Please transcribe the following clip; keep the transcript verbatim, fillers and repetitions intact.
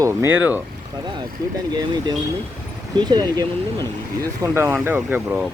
మీరు. కదా, చూడడానికి ఏమైతే ఏముంది, చూసేదానికి ఏముంది మనం? తీసుకుంటామంటే ఓకే బ్రో.